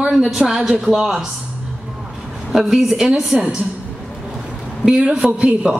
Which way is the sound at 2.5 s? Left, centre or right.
Centre.